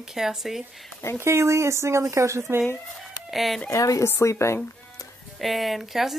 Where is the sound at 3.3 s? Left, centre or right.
Centre.